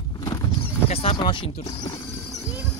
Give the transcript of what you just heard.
Kas tā pa mašīnu tur?